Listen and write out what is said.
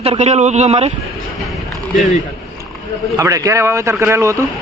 વાવેતર કરેલું હતું તમારે? આપણે ક્યારે વાવેતર કરેલું હતું?